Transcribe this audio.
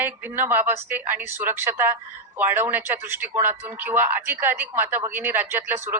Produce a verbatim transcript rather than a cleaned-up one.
एक भिन्न बाब असते आणि सुरक्षता वाढवण्याच्या दृष्टिकोनातून किंवा अधिकाधिक माता भगिनी राज्यातल्या सुरक्षित.